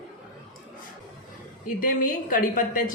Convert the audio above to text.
इथे मी कढीपत्त्याची.